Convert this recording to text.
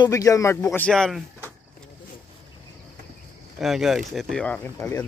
Tubig yan, Mark. Bukas yan. Ayan guys, ito yung aking talian.